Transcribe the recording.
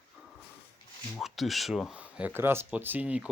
Ух ти що, якраз по ціні.